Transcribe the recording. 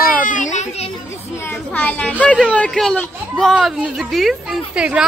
Abimiz. Eğleneceğimizi düşünüyorum paylaşım. Hadi bakalım. Bu abimizi biz Instagram